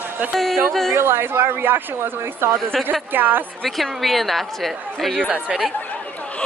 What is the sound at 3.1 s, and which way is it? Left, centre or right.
Speech, right.